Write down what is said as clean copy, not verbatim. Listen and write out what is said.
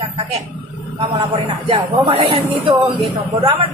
Kakek nggak mau laporin aja, gue malah yang gitu gitu. Bodo amat.